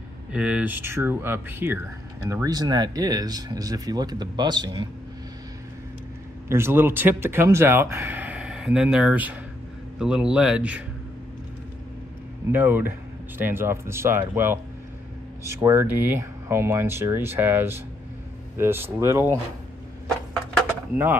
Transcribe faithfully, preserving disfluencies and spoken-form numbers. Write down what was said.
Is true up here. And the reason that is, is if you look at the bussing, there's a little tip that comes out, and then there's the little ledge node stands off to the side. Well, Square D Homeline series has this little notch.